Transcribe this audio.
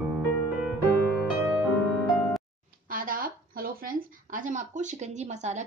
आदाब, hello friends, आज हम आपको शिकंजी मसाला।